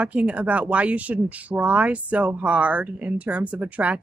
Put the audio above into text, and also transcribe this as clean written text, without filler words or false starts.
Talking about why you shouldn't try so hard in terms of attracting.